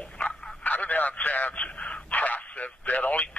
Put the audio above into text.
I didn't have time to process that. Only